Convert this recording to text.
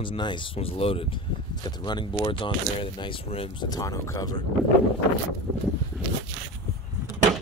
One's nice. This one's loaded. It's got the running boards on there, the nice rims, the tonneau cover.